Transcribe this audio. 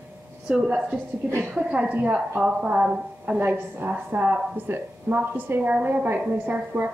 So that's just to give you a quick idea of a nice, as was it Matt was saying earlier about nice earthwork.